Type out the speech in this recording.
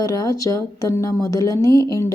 ರಾಜ ತನ್ನ ಮೊದಲನೇ.